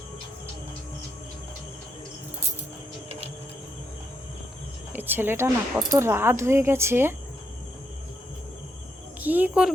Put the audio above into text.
এই ছেলেটা না কত রাত হয়ে গেছে, কি করবে?